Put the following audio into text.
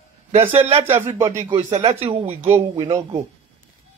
They say let everybody go. It's selecting who will go, who will not go.